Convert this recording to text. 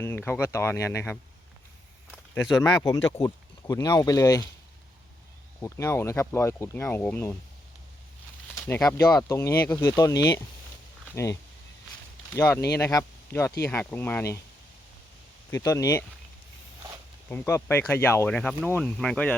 เขาก็ตอนกันนะครับ แต่ส่วนมากผมจะขุดเง่าไปเลย ขุดเง่านะครับ รอยขุดเง่าผมนู่น นี่ครับ ยอดตรงนี้ก็คือต้นนี้ นี่ ยอดนี้นะครับ ยอดที่หักลงมานี่ คือต้นนี้ ผมก็ไปเขย่านะครับนู่นมันก็จะ